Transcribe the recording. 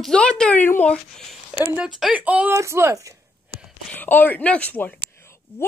It's not there anymore, and that's ain't all that's left. Alright, next one.